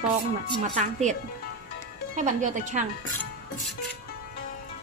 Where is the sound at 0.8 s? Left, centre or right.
Right.